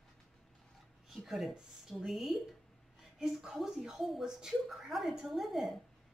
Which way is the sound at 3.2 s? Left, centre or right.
Centre.